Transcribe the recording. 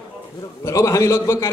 अब हामी लगभग।